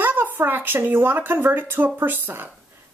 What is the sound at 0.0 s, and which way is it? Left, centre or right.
A woman's voice, right.